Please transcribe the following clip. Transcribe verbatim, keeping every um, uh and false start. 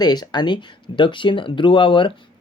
देश आणि दक्षिण ध्रुवावर.